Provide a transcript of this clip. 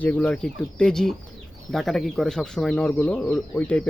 যেগুলো আর কি একটু তেজি ডাকাডাকি করে সবসময় নরগুলো, ওই টাইপের।